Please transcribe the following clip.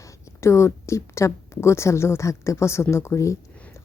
একটু টিপটাপ গোছালো থাকতে পছন্দ করি।